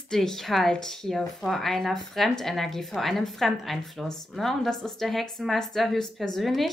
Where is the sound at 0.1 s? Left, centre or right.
Centre.